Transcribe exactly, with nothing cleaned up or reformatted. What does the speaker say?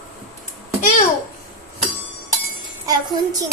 এখন।